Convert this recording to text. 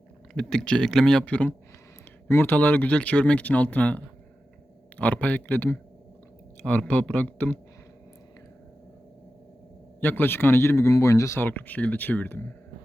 Bittikçe ekleme yapıyorum. Yumurtaları güzel çevirmek için altına arpa ekledim. Arpa bıraktım. Yaklaşık hani 20 gün boyunca sağlıklı bir şekilde çevirdim.